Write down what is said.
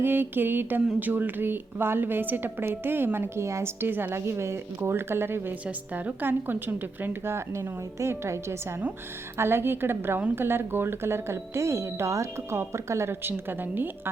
అలాగే కిరీటం, జ్యువెలరీ వాళ్ళు వేసేటప్పుడు అయితే మనకి యాజ్ అలాగే గోల్డ్ కలరే వేసేస్తారు. కానీ కొంచెం డిఫరెంట్గా నేను అయితే ట్రై చేశాను. అలాగే ఇక్కడ brown colour, gold colour కలిపితే dark copper colour వచ్చింది కదండి.